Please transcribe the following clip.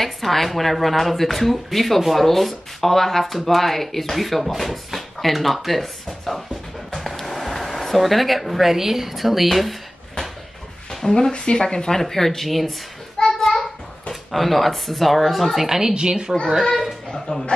Next time when I run out of the 2 refill bottles, all I have to buy is refill bottles and not this. So we're gonna get ready to leave. I'm gonna see if I can find a pair of jeans. I don't know, at Zara or something. I need jeans for work.